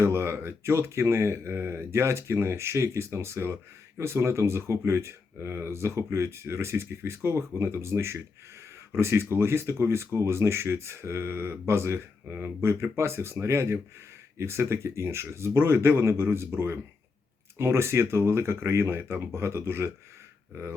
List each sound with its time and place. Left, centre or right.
0.0 s speech: right